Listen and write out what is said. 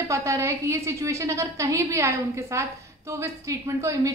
पता रहे कि ये सिचुएशन अगर कहीं भी आए उनके साथ तो वो इस ट्रीटमेंट को।